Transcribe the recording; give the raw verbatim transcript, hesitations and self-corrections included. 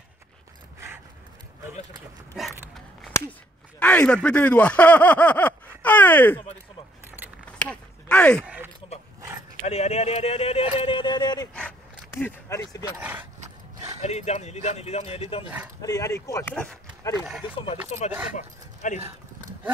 Allez, viens chercher. Allez, il va te péter les doigts. Allez. Descends bas, descends bas. Allez. Allez, descends bas. Allez, allez, allez, allez, allez, allez, allez, allez, allez, allez. Allez, c'est bien. Allez, les derniers, les derniers, les derniers, les derniers. Allez, allez, courage. Allez, descends bas, descends bas, descends bas. Allez.